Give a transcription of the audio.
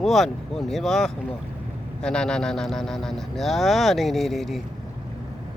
อ้วน พู้นเห็นบ่ เห็นบ่ นั่นๆๆ เด้อ นี่ นี่ นี่ นี่